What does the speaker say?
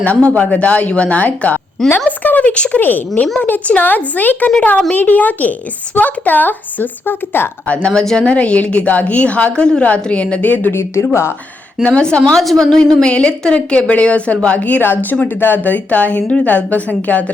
ನಮ್ಮ ಭಾಗದ ಯುವ ನಾಯಕ. ನಮಸ್ಕಾರ ವೀಕ್ಷಕರೇ, ನಿಮ್ಮ ನೆಚ್ಚಿನ ಜೆ ಕನ್ನಡ ಮೀಡಿಯಾಗೆ ಸ್ವಾಗತ ಸುಸ್ವಾಗತ. ನಮ್ಮ ಜನರ ಏಳಿಗೆಗಾಗಿ ಹಗಲು ರಾತ್ರಿ ಎನ್ನದೇ ದುಡಿಯುತ್ತಿರುವ, ನಮ್ಮ ಸಮಾಜವನ್ನು ಇನ್ನು ಮೇಲೆತ್ತರಕ್ಕೆ ಬೆಳೆಯುವ ಸಲುವಾಗಿ ರಾಜ್ಯ ಮಟ್ಟದ ದಲಿತ, ಹಿಂದುಳಿದ, ಅಲ್ಪಸಂಖ್ಯಾತರ.